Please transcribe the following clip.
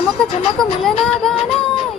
చమక చమకముల నాగానా.